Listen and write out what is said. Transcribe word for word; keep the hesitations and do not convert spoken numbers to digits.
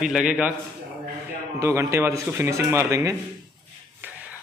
अभी लगेगा दो घंटे बाद इसको फिनिशिंग मार देंगे।